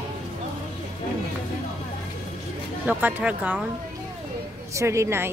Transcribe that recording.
Look at her gown. It's really nice.